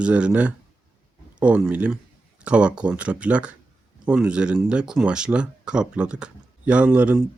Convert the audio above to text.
Üzerine 10 milim kavak kontraplak. Onun üzerinde kumaşla kapladık. Yanların